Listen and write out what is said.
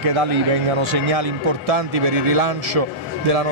Che da lì vengano segnali importanti per il rilancio della nostra.